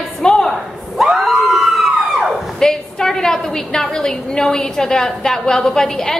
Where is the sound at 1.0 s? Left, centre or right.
Centre.